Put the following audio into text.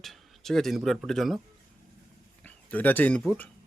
ঠিক আছে, ইনপুট আউটপুটের জন্য। তো এটা হচ্ছে ইনপুট।